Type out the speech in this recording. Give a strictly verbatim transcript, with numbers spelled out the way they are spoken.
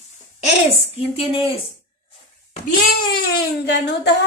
Es. ¿Quién tiene es? Bien, ganó.